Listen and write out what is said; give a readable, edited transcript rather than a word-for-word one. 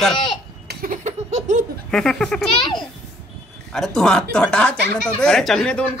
अरे तू हाथ तो हटा, चलने तो दे। अरे चलने दो।